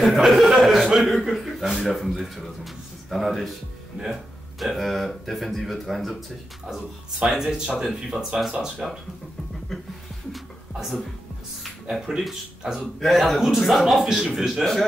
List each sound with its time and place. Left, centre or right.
0.0 s speech: centre
0.6 s chuckle: centre
0.9 s speech: centre
7.2 s speech: centre
10.3 s a sound: centre
12.6 s speech: centre